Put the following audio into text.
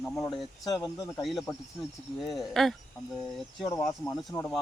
நம்மளோட எச்ச வந்து அந்த கையில பட்டுச்சுன்னு வச்சுக்குவே, அந்த எச்சையோட வாசம் மனுஷனோட.